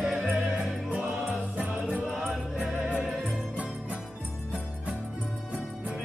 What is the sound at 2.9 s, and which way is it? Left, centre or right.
Music, centre.